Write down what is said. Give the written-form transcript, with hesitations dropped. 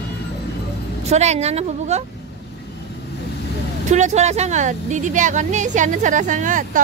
छोरा हेर्न जान फुपूको? ठुलो छोरासँग दिदी बिहा गर्ने, सानो छोरासँग।